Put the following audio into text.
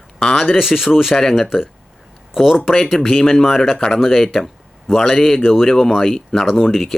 ആതുര ശുശ്രൂഷ രംഗത്ത് കോർപ്പറേറ്റ് ഭീമന്മാരുടെ കടന്നുകയറ്റം വളരെ ഗൗരവമായി നടന്നുകൊണ്ടിരിക്കുകയാണ്.